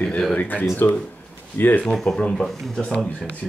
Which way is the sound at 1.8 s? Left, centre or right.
Centre.